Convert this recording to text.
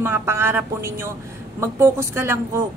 Mga pangarap po ninyo, mag-focus ka lang po.